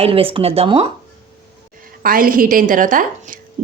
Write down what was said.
Oil వేసుకునేద్దాము. Oil heat అయిన తర్వాత.